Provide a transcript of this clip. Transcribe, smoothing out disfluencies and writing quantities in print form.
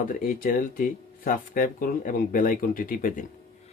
আমাদের এই চ্যানেলটি সাবস্ক্রাইব করুন এবং বেল আইকনটি টিপে দিন।